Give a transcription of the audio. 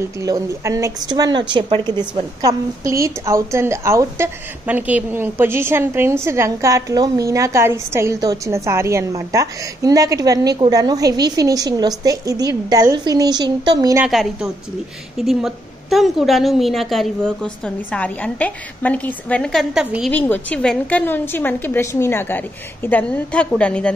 లో ఉంది. And next one వచ్చేప్పటికి this one complete out and out మనకి పొజిషన్ ప్రింట్స్ రంకాట్లో మీనాకారి స్టైల్తో వచ్చిన సారీ అనమాట. ఇందాకటివన్నీ కూడాను హెవీ ఫినిషింగ్లో వస్తే ఇది డల్ ఫినిషింగ్తో మీనాకారితో వచ్చింది. ఇది మొత్తం కూడాను మీనాకారి వర్క్ వస్తుంది సారీ. అంటే మనకి వెనకంతా వీవింగ్ వచ్చి వెనక నుంచి మనకి బ్రష్ మీనాకారి ఇదంతా కూడా.